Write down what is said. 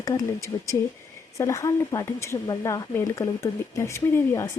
అధికారుల నుంచి వచ్చే సలహాలను పాటించడం వలన మేలు కలుగుతుంది. లక్ష్మీదేవి.